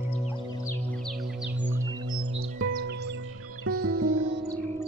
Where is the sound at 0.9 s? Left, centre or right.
Centre.